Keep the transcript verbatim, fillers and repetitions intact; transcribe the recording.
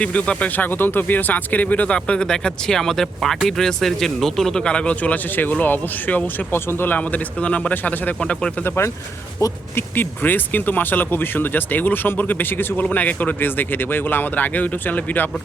ভিডিওতে আপনাকে স্বাগতম। তো ভিউয়ার্স, আজকের এই ভিডিওতে আপনাকে দেখাচ্ছি আমাদের পার্টি ড্রেসের যে নতুন নতুন কালারগুলো চলে আসে, সেগুলো অবশ্যই অবশ্যই পছন্দ হলে আমাদের স্ক্রিন নাম্বারের সাথে সাথে কন্ট্যাক্ট করে ফেলতে পারেন। প্রত্যেকটি ড্রেস কিন্তু মাশাআল্লাহ খুবই সুন্দর। জাস্ট এগুলো সম্পর্কে বেশি কিছু বলবো না, এক এক করে ড্রেস দেখিয়ে দেবো। এগুলো আমাদের আগে ইউটিউব চ্যানেলে ভিডিও আপলোড।